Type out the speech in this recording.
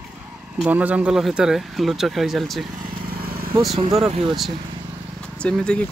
ବନ ଜଙ୍ଗଲ ଭିତରେ ଲୁଚ ଖେଳି ଚାଲିଛି। ବହୁତ ସୁନ୍ଦର ଭ୍ୟୁ ଅଛି, ଯେମିତିକି।